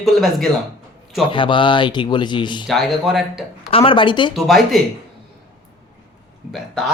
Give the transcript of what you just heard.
করলে ব্যাস গেলাম। চ। হ্যাঁ ভাই, ঠিক বলেছিস। জায়গা কর একটা। আমার বাড়িতে। তো বাড়িতে।